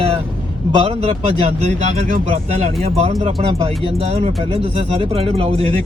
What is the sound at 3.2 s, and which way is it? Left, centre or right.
Speech, centre.